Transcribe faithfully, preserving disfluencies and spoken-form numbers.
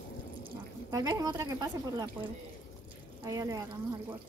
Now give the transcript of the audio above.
Tal vez en otra que pase por la puedo. Ahí ya le agarramos algo otro.